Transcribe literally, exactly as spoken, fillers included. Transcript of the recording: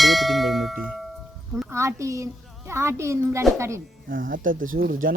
ಏತು ತಿಂಗಳು ನೊಟ್ಟಿ? ಆಟಿ ಆಟಿ ನುಂಗ್ರಾಣಿ ಕಡಿಮೆ. ಹಾಂ, ಹತ್ತತ್ತು ಚೂರು ಜನ.